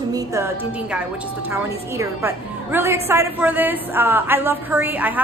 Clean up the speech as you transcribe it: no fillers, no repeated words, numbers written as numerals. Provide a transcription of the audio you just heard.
To meet the Dinding guy, which is the Taiwanese eater, but really excited for this. I love curry. I